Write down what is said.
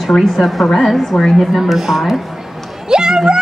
Teresa Perez wearing hip number 5. Yeah,